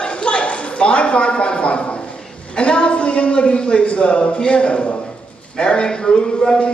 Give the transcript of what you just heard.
Like to Fine, fine, fine, fine, fine. And now for the young lady who plays the piano, Marion Peru, I believe.